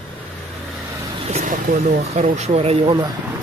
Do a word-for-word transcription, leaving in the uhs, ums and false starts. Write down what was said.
Спокойного, хорошего района.